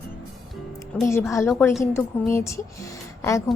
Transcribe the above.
বেশ ভালো করে কিন্তু ঘুমিয়েছি। ঘুম।